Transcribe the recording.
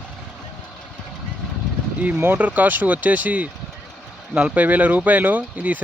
ఈ motor cost వచ్చేసి 40,000 రూపాయలు. ఇది.